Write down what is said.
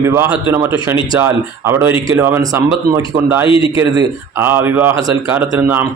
വിവാഹത്തിനോ മറ്റോ ക്ഷണിച്ചാൽ അവിടെ ഒരിക്കലും അവൻ സമ്പത്ത് നോക്കിക്കൊണ്ടായിരിക്കരുത് ആ വിവാഹ സൽക്കാരത്തിന് നാം.